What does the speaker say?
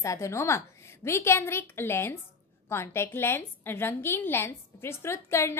સાધનોમાં વિકેન્દ્રિક lens, contact lens, રંગીન lens, વિસ્તૃત કરનાર.